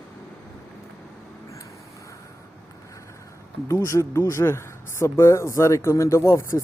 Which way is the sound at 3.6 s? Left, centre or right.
Left.